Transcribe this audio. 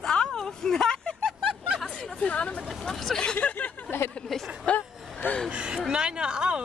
Auf! Nein! Hast du eine Fahne mitgebracht? Leider nicht. Meine auch.